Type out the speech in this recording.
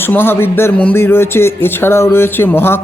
মহাবিদ্যার মন্দির রয়েছে। এছাড়াও রয়েছে মহা।